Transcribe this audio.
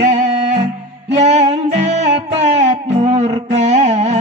Yang dapat murka.